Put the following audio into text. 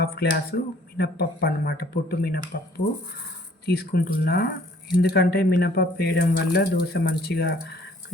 Half glass మినప్పప్పు అనమాట, పొట్టు మినప్పప్పు తీసుకుంటున్నా. ఎందుకంటే మినపప్పు వేయడం వల్ల దోశ మంచిగా.